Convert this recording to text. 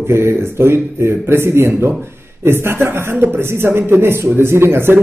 Que estoy presidiendo, está trabajando precisamente en eso, es decir, en hacer